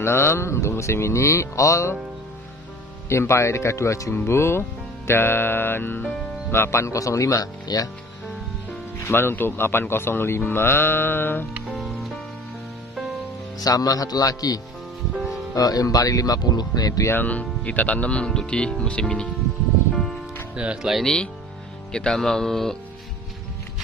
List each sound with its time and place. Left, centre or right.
0.0 s speech: left
3.1 s speech: left
4.1 s speech: left
6.5 s speech: left
9.0 s speech: left
11.7 s music: centre
13.6 s speech: left
15.1 s music: centre
15.5 s speech: left
17.1 s speech: left
20.5 s speech: centre
20.9 s speech: centre